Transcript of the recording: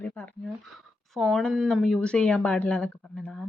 അവർ പറഞ്ഞു ഫോണൊന്നും നമ്മൾ യൂസ് ചെയ്യാൻ പാടില്ല എന്നൊക്കെ പറഞ്ഞു.